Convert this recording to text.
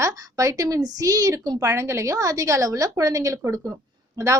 Vitamin C இருக்கும் பழங்களையும் அதிக அளவுல குழந்தைங்களுக்கு கொடுக்கணும். அதாவது.